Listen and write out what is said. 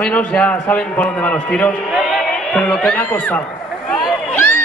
Menos ya saben por dónde van los tiros, pero lo que me ha costado.